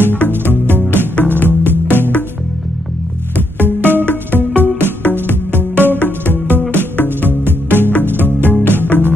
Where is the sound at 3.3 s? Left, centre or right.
Right.